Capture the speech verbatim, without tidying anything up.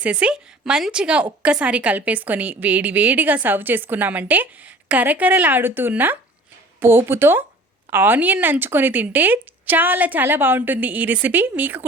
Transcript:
వేసేసి మంచిగా ఒక్కసారి కలిపేసుకొని వేడి వేడిగా సర్వ్ చేసుకున్నామంటే కరకరలాడుతున్న పోపుతో ఆనియన్ నంచుకొని తింటే చాలా చాలా బాగుంటుంది ఈ రెసిపీ. మీకు.